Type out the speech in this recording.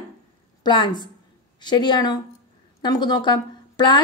Plants. ശരിയാണോ? നമുക്ക് നോക്കാം.